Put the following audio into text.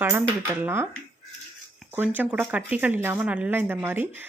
கலந்து விட்டுடலாம். கொஞ்சம் கூட கட்டிகள் இல்லாமல் நல்லா இந்த மாதிரி.